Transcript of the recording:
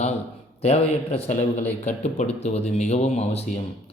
தேவையற்ற செலவுகளை கட்டுப்படுத்துவது மிகவும் அவசியம்.